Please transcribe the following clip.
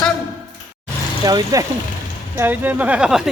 Yawid na yun. Yawid na yun, mga kabady.